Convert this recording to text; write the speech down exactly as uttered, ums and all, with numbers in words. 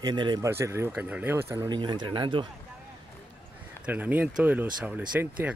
En el embalse del río Cañaveralejo están los niños entrenando. Entrenamiento de los adolescentes.